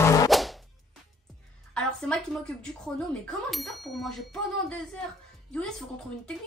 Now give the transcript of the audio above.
Alors c'est moi qui m'occupe du chrono, mais comment je vais faire pour manger pendant 2 heures? Younes, faut qu'on trouve une technique.